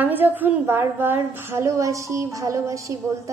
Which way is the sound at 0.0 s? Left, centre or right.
Right.